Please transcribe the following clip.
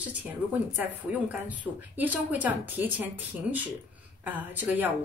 之前，如果你在服用肝素，医生会叫你提前停止这个药物。